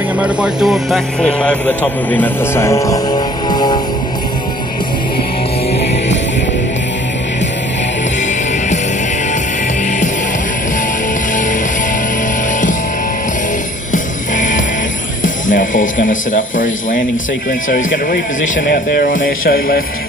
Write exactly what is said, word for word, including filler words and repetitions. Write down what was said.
A motorbike do a backflip over the top of him at the same time. Now Paul's gonna set up for his landing sequence, so he's gonna reposition out there on air show left.